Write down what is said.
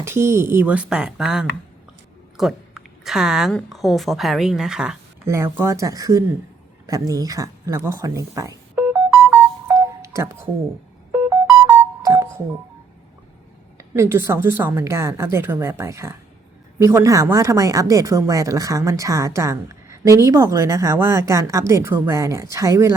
ที่ eVerse 8 บ้าง กดค้าง hold for pairing นะคะ แล้วก็จะขึ้นแบบนี้ค่ะ แล้วก็ connect ไป จับคู่ จับคู่ 1.2.2 เหมือนกัน อัปเดตเฟิร์มแวร์ไปค่ะ มีคนถามว่าทำไมอัปเดตเฟิร์มแวร์แต่ละครั้งมันช้าจัง ในนี้บอกเลยนะคะว่าการอัปเดตเฟิร์มแวร์เนี่ยใช้เวลา